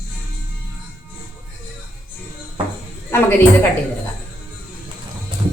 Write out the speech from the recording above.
നമുക്കിനി ഇത് കട്ട് ചെയ്തെടുക്കാം.